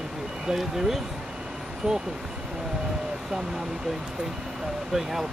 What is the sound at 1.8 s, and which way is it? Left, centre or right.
Speech, right.